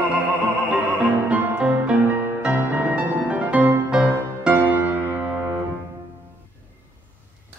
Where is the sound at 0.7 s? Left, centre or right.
Centre.